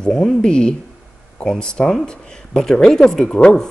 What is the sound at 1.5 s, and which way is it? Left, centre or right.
Speech, centre.